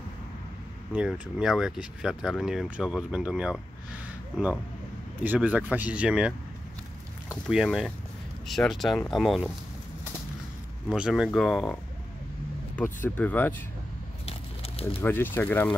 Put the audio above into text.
Nie wiem, czy miały jakieś kwiaty, ale nie wiem, czy owoc będą miały. No. I żeby zakwasić ziemię, kupujemy siarczan amonu. Możemy go podsypywać 20 gram na